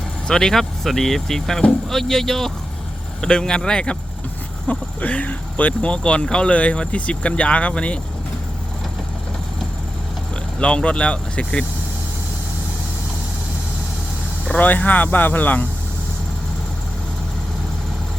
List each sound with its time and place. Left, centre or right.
0.3 s speech: centre
10.6 s speech: centre
14.6 s speech: left